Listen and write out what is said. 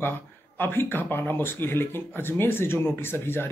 अभी कह पाना मुश्किल है, लेकिन अजमेर से जो नोटिस अभी जारी।